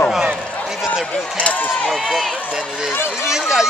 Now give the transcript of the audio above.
Even their boot camp is more booked than it is. You got.